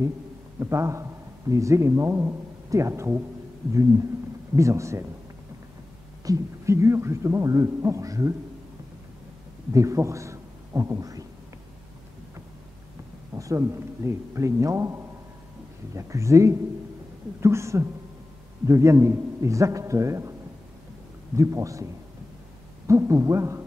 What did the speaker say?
Par les éléments théâtraux d'une mise en scène qui figure justement le hors-jeu des forces en conflit. En somme, les plaignants, les accusés, tous deviennent les acteurs du procès pour pouvoir.